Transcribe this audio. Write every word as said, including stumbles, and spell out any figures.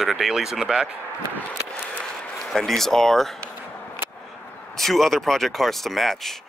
Are the dailies in the back. And these are two other project cars to match.